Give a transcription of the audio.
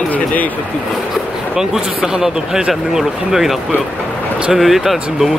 망고 주스 하나도 팔지 않는 걸로 판명이 났고요. 저는 일단 지금 너무